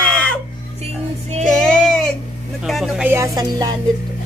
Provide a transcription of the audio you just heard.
Sing-sing. Sing! Magkano kaya sanla nito?